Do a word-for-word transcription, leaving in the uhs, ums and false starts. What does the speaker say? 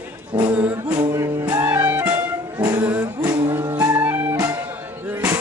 Debout, debout.